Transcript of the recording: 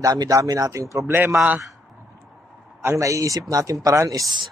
Dami-dami nating problema. Ang naiisip natin paraan is